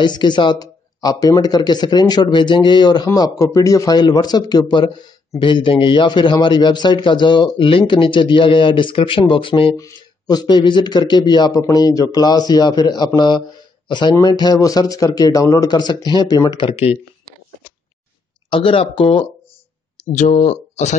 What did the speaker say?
के साथ। आप पेमेंट करके स्क्रीनशॉट भेजेंगे और हम आपको PDF file WhatsApp के ऊपर भेज देंगे, या फिर हमारी वेबसाइट का जो लिंक नीचे दिया गया है डिस्क्रिप्शन बॉक्स में, उस पर विजिट करके भी आप अपनी जो क्लास या फिर अपना असाइनमेंट है वो सर्च करके डाउनलोड कर सकते हैं पेमेंट करके। अगर आपको जो